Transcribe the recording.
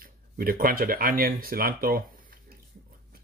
With the crunch of the onion, cilantro.